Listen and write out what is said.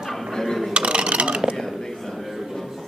Everything all the time, yeah, big time.